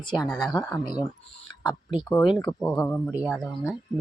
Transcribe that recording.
மகிழ்ச்சியானதாக அமையும். அப்படி கோயிலுக்கு போக முடியாதவங்க.